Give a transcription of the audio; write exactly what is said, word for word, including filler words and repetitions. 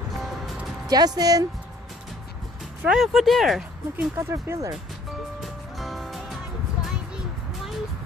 Justin, try over there, looking caterpillar.